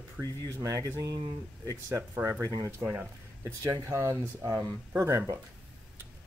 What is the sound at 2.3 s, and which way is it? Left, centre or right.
Speech, right.